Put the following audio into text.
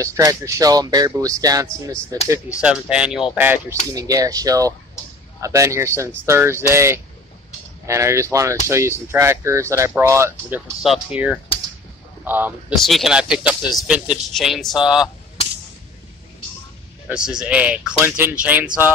This tractor show in Baraboo, Wisconsin. This is the 57th annual Badger Steam and Gas Show. I've been here since Thursday, and I just wanted to show you some tractors that I brought, some different stuff here. This weekend I picked up this vintage chainsaw. This is a Clinton chainsaw.